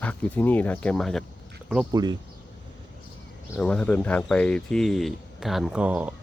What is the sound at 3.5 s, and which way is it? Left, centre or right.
Speech, centre.